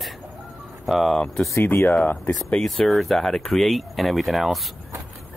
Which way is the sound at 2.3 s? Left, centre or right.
Left.